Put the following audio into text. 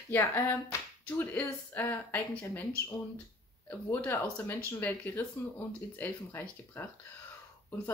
Ja, Jude ist eigentlich ein Mensch und wurde aus der Menschenwelt gerissen und ins Elfenreich gebracht und